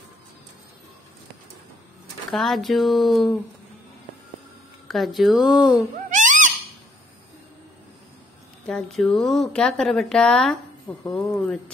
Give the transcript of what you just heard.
काजू, काजू, काजू, क्या करे बेटा? ओहो।